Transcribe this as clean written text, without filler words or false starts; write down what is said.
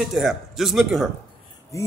To happen. Just look at her.